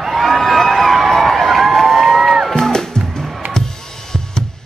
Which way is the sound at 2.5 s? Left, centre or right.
Centre.